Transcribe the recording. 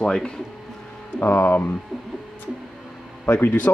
Like we do.